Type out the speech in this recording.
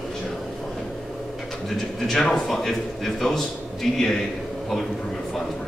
General fund. The general fund, if those DDA and public improvement funds were